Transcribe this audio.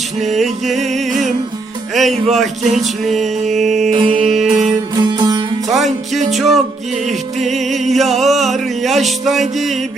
Gençliğim, eyvah gençliğim. Sanki çok ihtiyar yaşta gibi.